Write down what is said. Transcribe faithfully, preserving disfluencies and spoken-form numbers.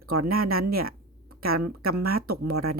ก่อนหน้านั้นเนี่ยการกัมมะตกมรณะ